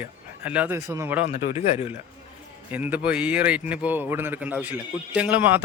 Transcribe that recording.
എല്ലാ ദിവസമൊന്നും ഇവിടെ വന്നിട്ട് ഒരു കാര്യമില്ല. എന്തിപ്പോൾ ഈ റേറ്റിന് ഇപ്പോൾ ഇവിടെ നിന്ന് എടുക്കേണ്ട ആവശ്യമില്ല. കുറ്റങ്ങൾ മാത്രം.